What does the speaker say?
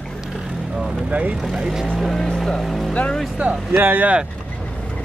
Oh, I mean, they eat the babies. Rooster. Is that a rooster? Yeah.